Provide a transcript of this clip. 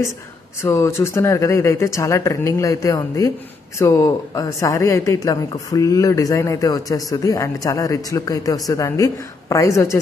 So చూస్తున్నారు కదా, ఇదైతే చాలా ట్రెండింగ్లో అయితే ఉంది. సో శారీ అయితే ఇట్లా మీకు ఫుల్ డిజైన్ అయితే వచ్చేస్తుంది అండ్ చాలా రిచ్ లుక్ అయితే వస్తుందండి. ప్రైస్ వచ్చేసి.